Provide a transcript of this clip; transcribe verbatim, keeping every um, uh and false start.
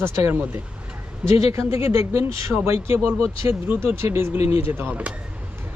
টাকার মধ্যে। যে যেখান থেকে দেখবেন সবাইকে বলবো হচ্ছে দ্রুত হচ্ছে ড্রেসগুলি নিয়ে যেতে হবে।